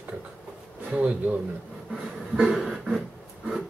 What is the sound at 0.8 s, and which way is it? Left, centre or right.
Speech, centre.